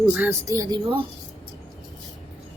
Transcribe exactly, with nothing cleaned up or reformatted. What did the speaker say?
মাছ দিয়ে দিব।